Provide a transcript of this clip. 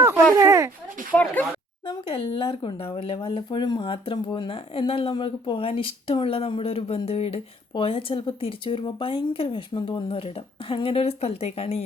നമുക്ക് എല്ലാവർക്കും ഉണ്ടാവുമല്ലേ വല്ലപ്പോഴും മാത്രം പോകുന്ന, എന്നാൽ നമ്മൾക്ക് പോകാൻ ഇഷ്ടമുള്ള നമ്മുടെ ഒരു ബന്ധുവീട് പോയാൽ ചിലപ്പോൾ തിരിച്ചു വരുമ്പോൾ ഭയങ്കര വിഷമം തോന്നുന്ന ഒരിടം. അങ്ങനെ ഒരു സ്ഥലത്തേക്കാണ്.